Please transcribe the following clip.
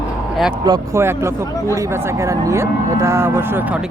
1 লক্ষ 1 লক্ষ 20 বেচা কেনা নিয়ে, এটা অবশ্য সঠিক।